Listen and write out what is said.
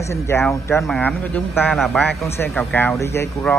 Xin chào, trên màn ảnh của chúng ta là ba con xe cào cào DJ Kuro.